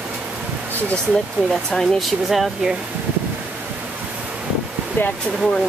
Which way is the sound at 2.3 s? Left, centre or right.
Centre.